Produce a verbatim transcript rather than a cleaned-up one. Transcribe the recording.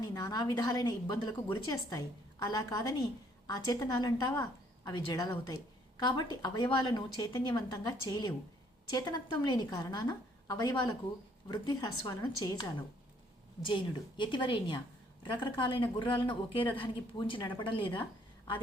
నానా విధాలైన ఇబ్బందులకు గురిచేస్తాయి. అలా కాదని అచేతనాలంటావా? అవి జడలవుతాయి. కాబట్టి అవయవాలను చైతన్యవంతంగా చేయలేవు. చేతనత్వం లేని కారణాన అవయవాలకు వృద్ధి హ్రస్వాలను చేయజాలవు. జైనుడు: యతివరేణ్య, రకరకాలైన గుర్రాలను ఒకే రథానికి పూంచి నడపడం లేదా? అదే.